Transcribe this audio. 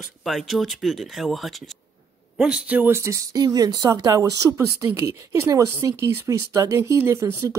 By George Beard and Harold Hutchinson. Once there was this Syrian sock that was super stinky. His name was Stinky Sock, and he lived in